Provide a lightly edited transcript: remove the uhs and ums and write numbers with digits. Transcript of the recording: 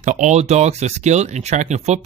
that all dogs are skilled in tracking footprints.